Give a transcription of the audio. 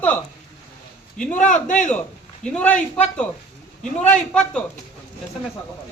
215, 220, 220. SMS ಹಾಕೋ.